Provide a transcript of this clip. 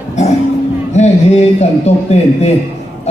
Heng hi kan top 10 te.